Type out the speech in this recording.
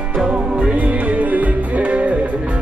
Don't really care.